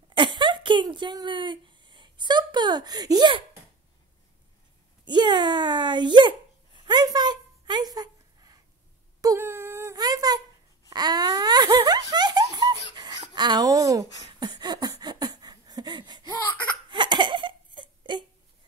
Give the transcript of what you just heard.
เก่งจังเลย Super, yeah, yeah, yeah. High five, high five. ปุ้ง high five. เอา